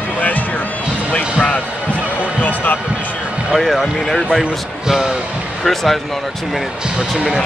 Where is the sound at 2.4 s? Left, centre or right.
Left.